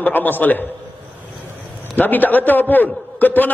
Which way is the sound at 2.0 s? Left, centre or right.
Left.